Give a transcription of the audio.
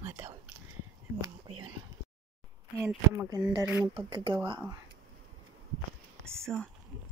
Nga daw. Ewan ko yun. Ayan pa, maganda rin yung pagkagawa. Oh. So,